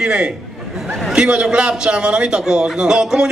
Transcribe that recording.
Ki vagyok, lábcsám van, mit akarsz? Na, akkor mondjuk.